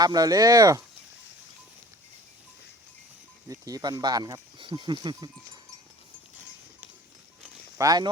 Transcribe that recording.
ามแล้วเร็ว วิถีบ้านๆครับ ไปน